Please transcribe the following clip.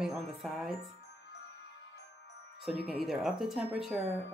On the sides. So you can either up the temperature.